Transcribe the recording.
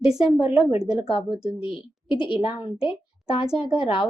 డిసెంబర్లో విడుదల కాబోతుంది. ఇది ఇలా ఉంటే తాజాగా రావు.